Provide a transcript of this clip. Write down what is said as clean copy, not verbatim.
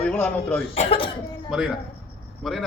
ഇവളാണ് ഉത്തരവാദി, മറീന. മറീന.